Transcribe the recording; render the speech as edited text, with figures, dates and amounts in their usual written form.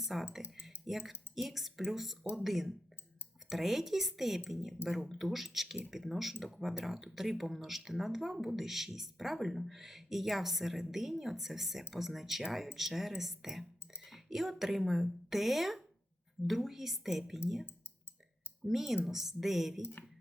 Писати як х плюс 1 в третій степені, беру в дужечки, підношу до квадрату. 3 помножити на 2 буде 6, правильно? І я всередині оце все позначаю через t. І отримаю t в другій степені мінус 9.